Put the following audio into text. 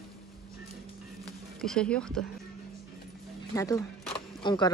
Qəşəng yoxdur. Nədir o? Un.